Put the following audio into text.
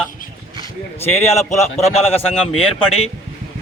చేర్యాల పురపాలక సంఘం ఏర్పడి.